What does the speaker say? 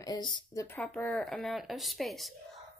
Is the proper amount of space.